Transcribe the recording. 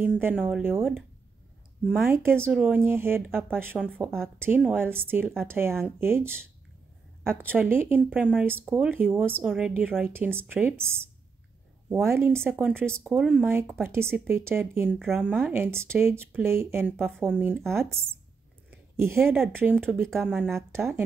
In the Nollywood, Mike Ezuruonye had a passion for acting while still at a young age. Actually, in primary school, he was already writing scripts. While in secondary school, Mike participated in drama and stage play and performing arts. He had a dream to become an actor.